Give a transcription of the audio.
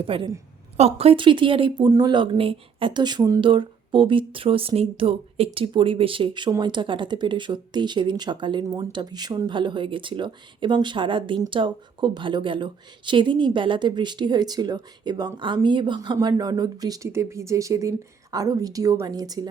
পারেন। অক্ষয় তৃতীয়ার এই পূর্ণলগ্নে এত সুন্দর, পবিত্র, স্নিগ্ধ একটি পরিবেশে সময়টা কাটাতে পেরে সত্যিই সেদিন সকালের মনটা ভীষণ ভালো হয়ে গেছিলো এবং সারা দিনটাও খুব ভালো গেল। সেদিনই বেলাতে বৃষ্টি হয়েছিল এবং আমি এবং আমার ননদ বৃষ্টিতে ভিজে সেদিন আরও ভিডিও বানিয়েছিলাম।